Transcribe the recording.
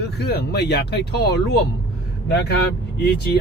เครื่องไม่อยากให้ท่อร่วมนะครับ EGR.